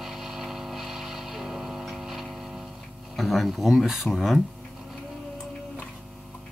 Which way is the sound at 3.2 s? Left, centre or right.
Centre.